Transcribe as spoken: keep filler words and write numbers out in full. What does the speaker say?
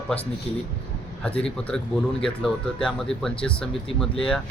तपासणी केली, हजेरीपत्रक बोलवून घेतलं होतं. त्यामध्ये पंचायत समितीमधल्या.